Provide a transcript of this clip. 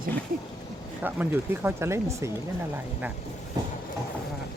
ใช่ไหม ก็มันอยู่ที่เขาจะเล่นสีเล่นอะไรนะ ว่า